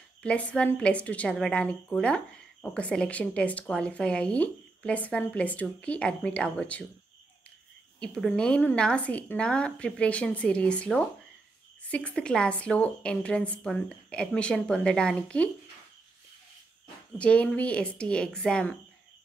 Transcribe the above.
+1 +2 చదవడానికి కూడా ఒక selection test qualify అయ్యి +1 +2కి అడ్మిట్ అవ్వచ్చు. ఇప్పుడు నేను నా ప్రిపరేషన్ సిరీస్లో 6th క్లాస్లో అడ్మిషన్ పొందడానికి JNVST exam.